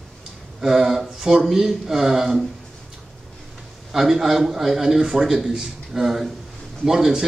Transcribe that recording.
For me, I mean, I never forget this. More than